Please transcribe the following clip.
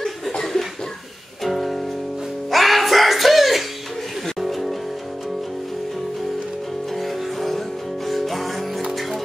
I'm thirsty!